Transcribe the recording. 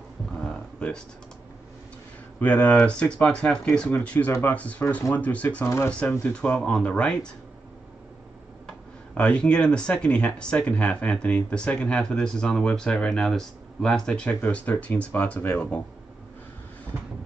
list. We got a 6-box half case. We're going to choose our boxes first. 1 through 6 on the left, 7 through 12 on the right. You can get in the second half, Anthony. The second half of this is on the website right now. Last I checked, there was 13 spots available.